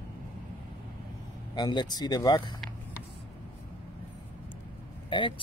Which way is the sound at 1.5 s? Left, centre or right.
Centre.